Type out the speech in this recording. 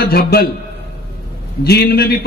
झब्बल, जींद में भी।